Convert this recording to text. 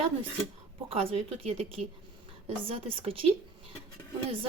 Показую, тут є такі затискачі, вони.